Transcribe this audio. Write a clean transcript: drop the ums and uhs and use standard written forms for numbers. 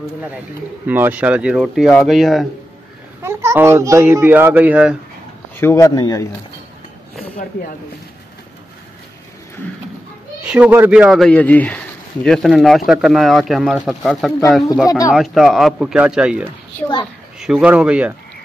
माशाल्लाह जी रोटी आ गई है और दही भी आ गई है, शुगर नहीं आई है, शुगर भी आ गई है जी। जिसने नाश्ता करना है आके हमारे साथ कर सकता है सुबह का नाश्ता। आपको क्या चाहिए? शुगर। शुगर हो गई है।